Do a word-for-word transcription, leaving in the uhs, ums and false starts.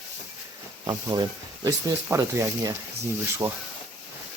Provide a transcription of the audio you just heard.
Wam powiem. No i w sumie spore to jagnię z nim wyszło.